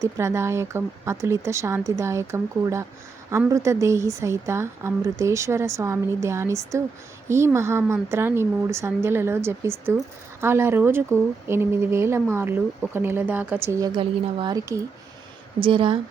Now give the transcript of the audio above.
ప్రదాయకం, అతులిత శాంతిదాయకం కూడా. అమృతదేహి సహిత అమృతేశ్వర స్వామిని ధ్యానిస్తూ ఈ మహామంత్రాన్ని 3 సంధ్యలలో జపిస్తూ అలా రోజుకు 8000 మార్లు ఒక నెల దాకా చేయగలిగిన వారికి జర.